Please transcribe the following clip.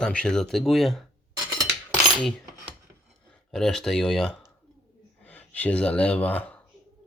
Tam się zateguje i resztę joja się zalewa.